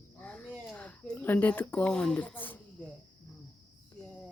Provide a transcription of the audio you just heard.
ரெண்டு பேத்துக்கு கோவம் வந்துருச்சு.